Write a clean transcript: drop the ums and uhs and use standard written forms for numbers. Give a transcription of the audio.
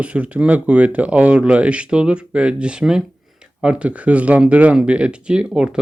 Sürtünme kuvveti ağırlığa eşit olur ve cismi artık hızlandıran bir etki ortada.